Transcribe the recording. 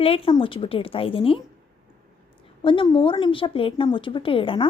ಪ್ಲೇಟ್ನ ಮುಚ್ಚಿಬಿಟ್ಟು ಇಡ್ತಾ ಇದ್ದೀನಿ. ಒಂದು 3 ನಿಮಿಷ ಪ್ಲೇಟ್ನ ಮುಚ್ಚಿಬಿಟ್ಟು ಇಡೋಣ.